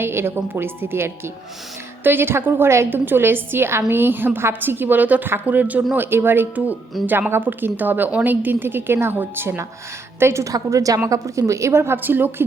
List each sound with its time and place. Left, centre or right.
0.0 s a woman's voice: right